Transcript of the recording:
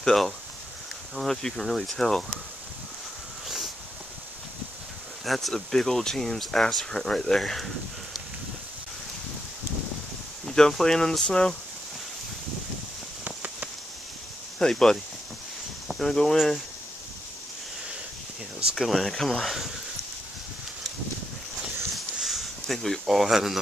Fell. I don't know if you can really tell. That's a big old James ass print right there. You done playing in the snow? Hey, buddy. You wanna go in? Yeah, let's go in. Come on. I think we've all had enough.